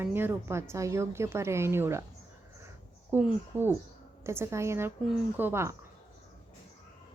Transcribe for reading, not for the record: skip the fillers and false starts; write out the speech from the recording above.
रूपाचा योग्य पर्याय निवडा. कुंकू, त्याचं काय येणार? कुंकवा.